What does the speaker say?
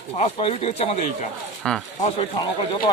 First priority হচ্ছে আমাদের এইটা। হ্যাঁ। First priority thermocol যত।